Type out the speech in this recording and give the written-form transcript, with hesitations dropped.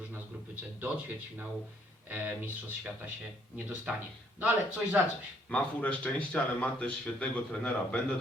Drużyna z grupy C do ćwierćfinału Mistrzostw Świata się nie dostanie. No ale coś za coś. Ma furę szczęścia, ale ma też świetnego trenera. Będę